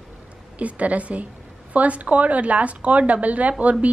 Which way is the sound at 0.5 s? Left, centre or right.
Right.